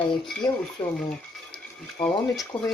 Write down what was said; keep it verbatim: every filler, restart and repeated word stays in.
Як є у цьому полоничкові.